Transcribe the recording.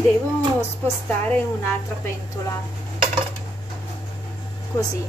Devo spostare in un'altra pentola, così.